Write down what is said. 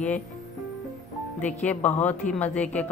ये देखिए बहुत ही मज़े के।